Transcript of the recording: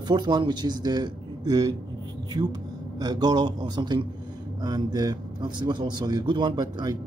Fourth one, which is the Joopegoro or something, and it was also a good one, but I